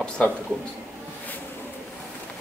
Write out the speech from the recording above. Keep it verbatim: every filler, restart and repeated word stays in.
Abstrakte Kunst.